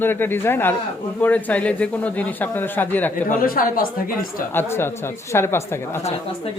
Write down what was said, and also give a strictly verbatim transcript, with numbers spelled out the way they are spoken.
একটা ডিজাইন। আর উপরে চাইলে যে কোনো জিনিস আপনারা সাজিয়ে রাখতে পারবেন। এটা হলো সাড়ে পাঁচ থেকে স্টার্ট। আচ্ছা আচ্ছা আচ্ছা সাড়ে পাঁচ থাকেন। আচ্ছা। সাড়ে পাঁচ থেকে।